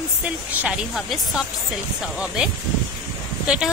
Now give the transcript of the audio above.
Silk sari হবে, soft silk হবে। তো এটা।